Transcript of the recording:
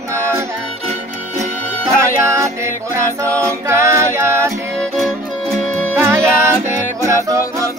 Nada. Cállate, corazón, cállate. Cállate, corazón, no.